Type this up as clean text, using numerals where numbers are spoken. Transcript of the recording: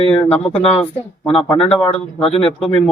నమ్ముకున్న మన 12వ వార్డు ప్రజలు ఎప్పుడు మేము.